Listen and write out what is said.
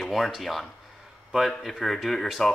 Warranty on. But if you're a do-it-yourself